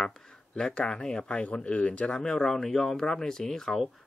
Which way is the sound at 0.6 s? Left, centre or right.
Centre.